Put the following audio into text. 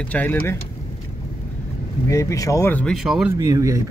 चाय ले ले। VIP showers, भाई शॉवर्स भी हैं VIP।